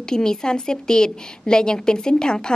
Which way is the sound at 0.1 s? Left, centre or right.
Left.